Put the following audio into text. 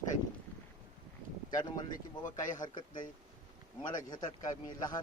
काय तुम्ही? त्यानं म्हणले की बाबा काही हरकत नाही, मला घेतात काय, मी लहान.